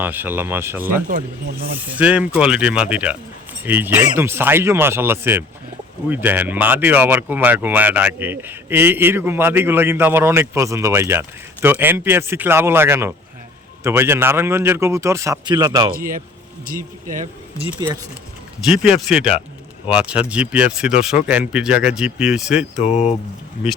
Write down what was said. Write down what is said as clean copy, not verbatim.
মাশাল্লাহ মাশাল্লাহ, same quality মাদিটা। এই যে একদম সাইজও মাশাল্লাহ সেম। ওই দেখেন মাদিও আবার কমায় কমায় ডাকে। এইরকম মাদিগুলো কিন্তু আমার অনেক পছন্দ ভাইজান। তো এনপিএফসি ক্লাবও লাগানো। তো ভাইজান নারায়ণগঞ্জের কবুতর সাপচিলা দাও। GFGF GPFC। GPFC এটা। ও আচ্ছা, জিপিএফসি দর্শক, এনপির জায়গায় জিপি হইছে। তো।